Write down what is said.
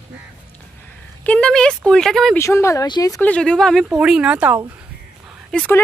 কিন্তু আমি এই স্কুলটাকে আমি ভীষণ ভালোবাসি। এই স্কুলে যদিও বা আমি পড়ি না, তাও স্কুলের।